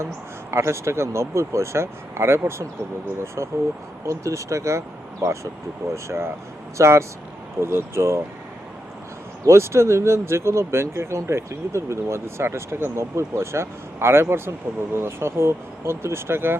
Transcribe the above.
28 টাকা 90 পয়সা, 2.5% প্রণোদনা সহ 29 টাকা 62 পয়সা, চার্জ প্রযোজ্য। ওয়েস্টার্ন ইউনিয়ন যে কোনো ব্যাংক অ্যাকাউন্টে 1 রিঙ্গিতের বিনিময়ে দিচ্ছে 28 টাকা 90 পয়সা, 2.5% প্রণোদনা সহ 29 টাকা।